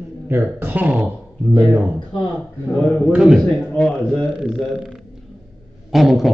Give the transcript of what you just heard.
Erchomenon. What are you saying? Oh, is that? Omicron.